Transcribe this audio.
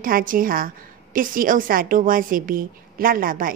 ထားခြင်းဟာ ပစ္စည်းဥစ္စာတိုးပွားစေပြီး လာဘ်လာဘ